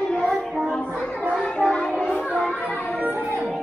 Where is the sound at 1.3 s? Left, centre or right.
Centre.